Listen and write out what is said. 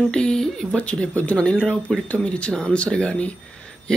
ఇవ్వచ్చు. రేపు పొద్దున అనిల్ రావిపూడితో మీరు ఇచ్చిన ఆన్సర్ కానీ.